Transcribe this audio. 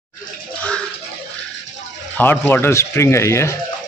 Hot water spring है ये।